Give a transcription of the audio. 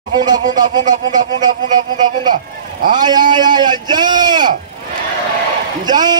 Funga, funga, funga, funga, funga, funga, funga, funga. Haya, haya, haya, njaa. Njaa.